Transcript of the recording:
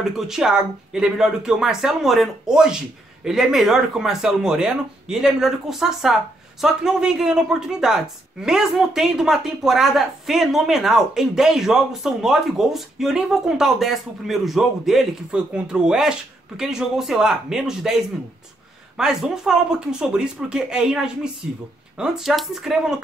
Do que o Thiago, ele é melhor do que o Marcelo Moreno hoje, ele é melhor do que o Marcelo Moreno e ele é melhor do que o Sassá. Só que não vem ganhando oportunidades. Mesmo tendo uma temporada fenomenal, em 10 jogos são 9 gols, e eu nem vou contar o 11º jogo dele, que foi contra o Oeste, porque ele jogou, sei lá, menos de 10 minutos. Mas vamos falar um pouquinho sobre isso porque é inadmissível. Antes, já se inscreva no